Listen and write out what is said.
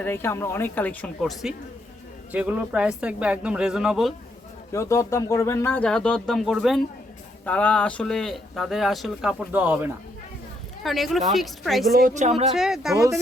রেখে আমরা অনেক কালেকশন করছি, যেগুলোর প্রাইস থাকবে একদম রিজনেবল। কেউ দরদাম করবেন না, যারা দরদাম করবেন তারা আসলে তাদের আসলে কাপড় দেওয়া হবে না, কারণ এগুলো ফিক্সড প্রাইস। এগুলো হচ্ছে আমরা।